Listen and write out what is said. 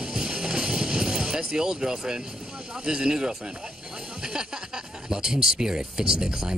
That's the old girlfriend. This is the new girlfriend. While Tim's spirit fits the climber.